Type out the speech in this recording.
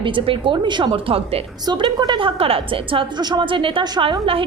বিজেপির কর্মী সমর্থকদের। সুপ্রিম কোর্টে ধাক্কা রাজ্যে ছাত্র সমাজের নেতা সায়ন লাহিড়ী।